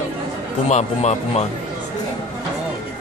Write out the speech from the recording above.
Puma, Puma, Puma.